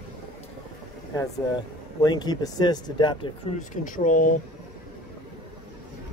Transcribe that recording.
Has a lane keep assist, adaptive cruise control.